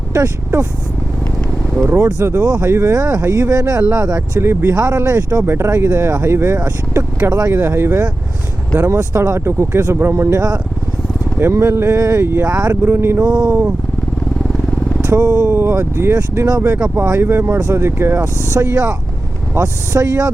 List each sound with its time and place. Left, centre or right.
0.1 s speech: right
1.8 s speech: right
4.4 s speech: right
4.7 s speech: right
7.3 s speech: right
11.3 s speech: right
13.2 s speech: right
13.5 s speech: right
14.7 s vehicle: centre
15.0 s speech: right
15.3 s speech: right
16.5 s speech: right
17.2 s speech: right